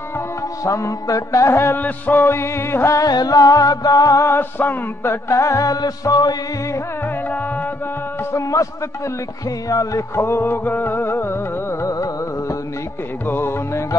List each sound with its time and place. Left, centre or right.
0.7 s music: left
3.1 s music: left
8.3 s music: left
9.7 s music: left
11.8 s music: left
13.3 s music: left